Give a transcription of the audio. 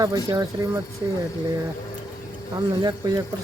પછી હવે શ્રીમત છે એટલે આમને એક પછી એક.